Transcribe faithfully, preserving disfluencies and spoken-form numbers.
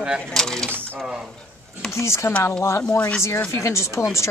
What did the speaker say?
These come out a lot more easier if you can just pull them straight.